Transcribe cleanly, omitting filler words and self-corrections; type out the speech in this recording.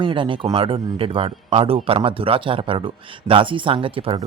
అనే కుమారుడు నుండేవాడు. వాడు పరమ దురాచారపరుడు, దాసీ సాంగత్యపరుడు.